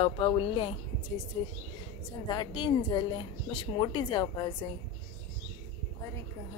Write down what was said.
जावपा उरलें, दाटीन जालें, मातशी मोटी जावपा जाय, बारीक आहा.